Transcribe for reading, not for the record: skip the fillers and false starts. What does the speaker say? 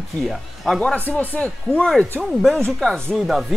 Agora, se você curte um Banjo-Kazooie da vida,